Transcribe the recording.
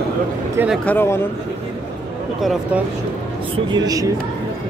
Gene karavanın bu tarafta su girişi.